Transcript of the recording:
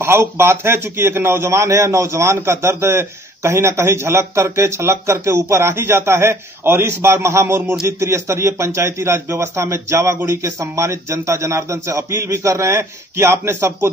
भावुक बात है, चूंकि एक नौजवान है, नौजवान का दर्द कहीं ना कहीं झलक करके छलक करके ऊपर आ ही जाता है। और इस बार महामोर मुर्जी त्रिस्तरीय पंचायती राज व्यवस्था में जावागुड़ी के सम्मानित जनता जनार्दन से अपील भी कर रहे हैं कि आपने सबको।